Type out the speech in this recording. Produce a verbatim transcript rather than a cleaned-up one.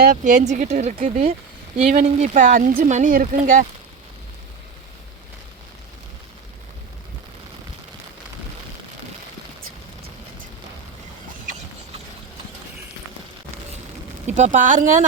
பேஞ்சிக்கிட்டு இருக்குது. ஈவினிங் இப்போ அஞ்சு மணி இருக்குங்க. இப்போ பாருங்க.